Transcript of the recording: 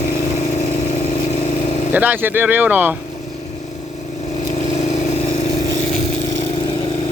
จะได้เสร็จเร็วๆหน่อย